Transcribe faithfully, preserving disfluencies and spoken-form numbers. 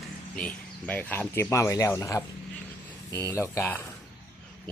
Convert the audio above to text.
นี่ใบขามเก็บมาไว้แล้วนะครับ อืมแล้วก็